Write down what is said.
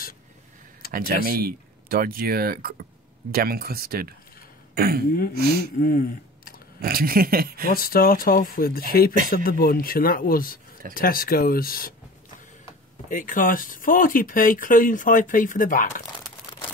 And Jammy dodgy jam and custard. Let's start off with the cheapest of the bunch, and that was Tesco's. It cost 40p, including 5p for the bag.